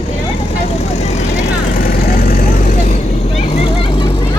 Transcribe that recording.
અને હા.